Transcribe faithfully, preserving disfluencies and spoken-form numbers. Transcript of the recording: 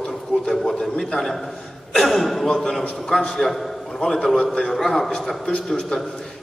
Kuuteen vuoteen mitään ja valtioneuvoston kanslia on valitellut, että ei ole rahaa pistää pystyyn sitä.